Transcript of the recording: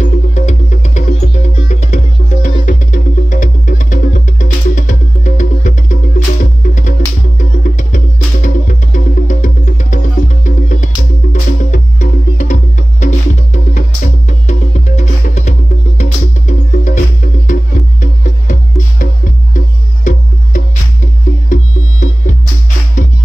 (no speech)